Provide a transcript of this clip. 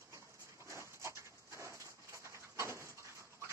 (no speech)